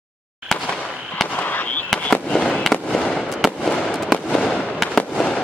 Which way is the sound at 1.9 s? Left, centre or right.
Centre.